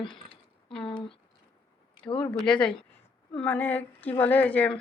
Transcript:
ধুর ভুলে যাই, মানে কি বলে যে।